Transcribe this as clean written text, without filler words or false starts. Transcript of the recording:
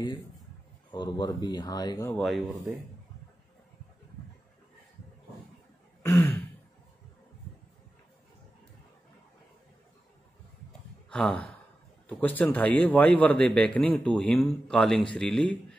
और वर भी यहाँ आएगा, why were they. हाँ, तो क्वेश्चन था ये, why were they beckoning to him calling shrilly.